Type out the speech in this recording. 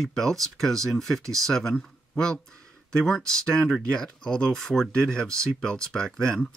Seatbelts, because in 57, well, they weren't standard yet, although Ford did have seatbelts back then.